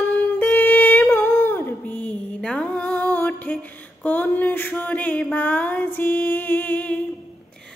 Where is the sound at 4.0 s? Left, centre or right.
Left.